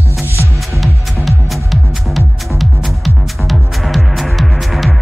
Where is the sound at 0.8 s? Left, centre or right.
Centre.